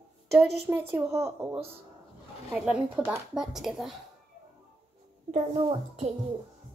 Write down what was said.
Don't just make two holes. Right, let me put that back together. I don't know what to use.